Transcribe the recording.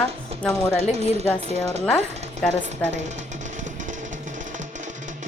ನಮ್ಮೂರಲ್ಲಿ ವೀರ್ಗಾಸೆ ಅವ್ರನ್ನ ಕರೆಸ್ತಾರೆ.